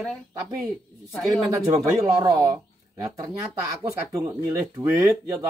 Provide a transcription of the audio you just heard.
Tapi sikile mental jabang bayi lara. Lah ternyata aku wis kadung nyilih duit ya.